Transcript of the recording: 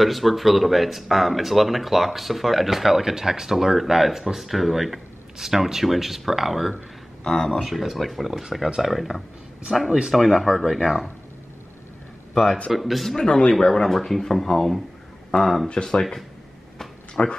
I just worked for a little bit. It's 11 o'clock so far. I just got like a text alert that it's supposed to like snow 2 inches per hour. I'll show you guys like what it looks like outside right now. It's not really snowing that hard right now. But this is what I normally wear when I'm working from home. Just like a